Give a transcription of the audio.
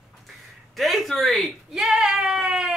Day 3! Yay!